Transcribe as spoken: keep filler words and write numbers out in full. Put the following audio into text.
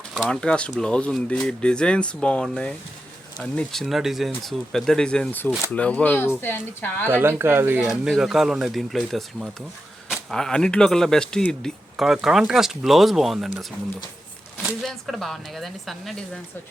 Contrast blouse ఉంది, designs బాగున్నాయి. అన్ని చిన్న డిజైన్స్, పెద్ద డిజైన్స్, ఫ్లవర్, వస్తాయండి చాలా. కలంకారీ, అన్ని రకాలు ఉన్నాయి దీంట్లో అయితే. అసలు మాత్రం ఆ- అన్నింటిలో కల్లా బెస్ట్ ఈ కాంట్రాస్ట్ బ్లౌజ్ బాగుందండి అసలు ముందు. డిజైన్స్ కూడా బాగున్నాయి కదండి, సన్న డిజైన్స్.